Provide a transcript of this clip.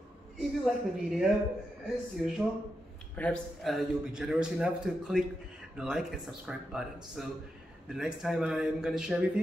If you like the video, as usual, perhaps you'll be generous enough to click the like and subscribe button. So the next time I'm gonna share with you.